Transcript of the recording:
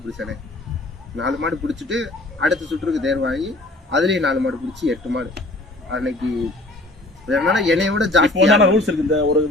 பிடிச்சேனே. 4 மாடு பிடிச்சிட்டு அடுத்த சுற்றுக்கு தேர்வாகி அதுலேயும் 4 மாடு பிடிச்சி 8 மாடு அன்னைக்கு. அதனால என்னைய விட ஜாஸ்தி. இப்போ ரூல்ஸ் இருக்கு. இந்த ஒரு.